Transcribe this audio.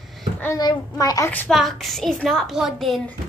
And my Xbox is not plugged in.